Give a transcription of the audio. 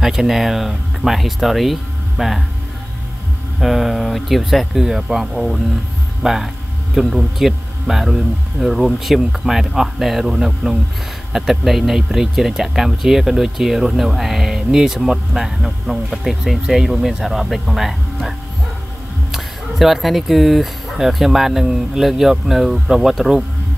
Channel Khmer History បាទជាពិសេសគឺបងប្អូនបាទជនរួមជាតិបាទរួមឈាមខ្មែរទាំងអស់ដែលរស់នៅក្នុងទឹកដីនៃព្រះរាជាណាចក្រកម្ពុជាក៏ដូចជារស់នៅឯនាយសមុទ្របាទនៅក្នុងប្រទេសផ្សេងផ្សេងរួមមានសហរដ្ឋអាមេរិកផងដែរបាទសម្រាប់ថ្ងៃនេះគឺខ្ញុំបាននឹងលើកយកនៅប្រវត្តិរូប។